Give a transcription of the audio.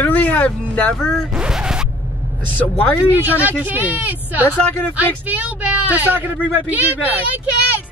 Literally have never. So why are you trying to kiss me? Kiss. That's not going to fix. I feel bad. That's not going to bring my pink back. Give me a kiss.